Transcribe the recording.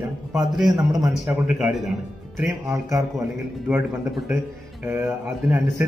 അപ്പോൾ അതിൽ നമ്മൾ മനസ്സിലാക്കേണ്ട ഒരു കാര്യം ഇതാണ്, ഇത്രയും ആൾക്കാർക്കോ അല്ലെങ്കിൽ ഇതുമായിട്ട് ബന്ധപ്പെട്ട് അതിനനുസരിച്ച്.